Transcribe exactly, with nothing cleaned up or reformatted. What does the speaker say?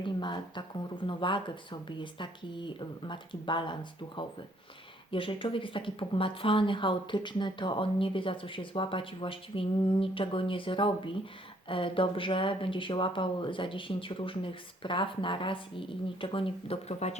Ma taką równowagę w sobie, jest taki, ma taki balans duchowy. Jeżeli człowiek jest taki pogmatwany, chaotyczny, to on nie wie, za co się złapać i właściwie niczego nie zrobi dobrze, będzie się łapał za dziesięć różnych spraw naraz i, i niczego nie doprowadzi.